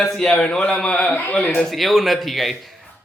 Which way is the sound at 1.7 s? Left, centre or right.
Centre.